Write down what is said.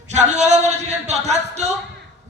সাধু বাবা বলেছিলেন তথাস্তু।